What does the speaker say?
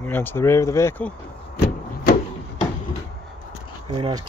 Moving on to the rear of the vehicle. Really nice.